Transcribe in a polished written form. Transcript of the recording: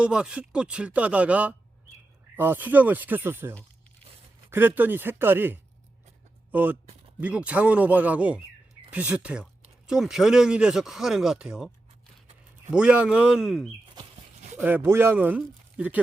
호박 숫꽃을 따다가 수정을 시켰었어요. 그랬더니 색깔이 미국 장원호박하고 비슷해요. 좀 변형이 돼서 커가는 것 같아요. 모양은 이렇게.